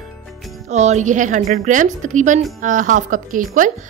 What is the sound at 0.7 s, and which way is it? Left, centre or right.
A woman's voice, right.